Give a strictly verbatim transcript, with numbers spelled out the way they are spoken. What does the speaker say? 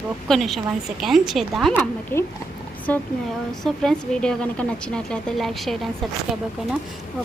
ఒక్క నిమిషం, one second చేద్దాం అమ్మకి. So so friends, video కనుక నచ్చినట్లయితే like, share and subscribe, ఓకేనా?